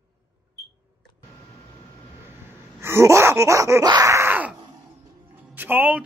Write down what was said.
Told.